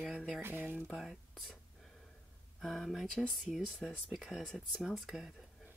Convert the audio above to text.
They're in, but I just use this because it smells good.